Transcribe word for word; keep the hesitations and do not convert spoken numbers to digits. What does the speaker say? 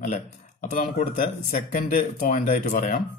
അല്ലെ? അപ്പൊ നമുക്ക് കൊടുത്ത സെക്കൻഡ് പോയിന്റ് ആയിട്ട് പറയാം.